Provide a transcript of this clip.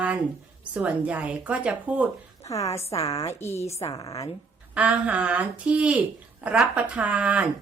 น ส่วนใหญ่ก็จะพูดภาษาอีสาน อาหารที่รับประทาน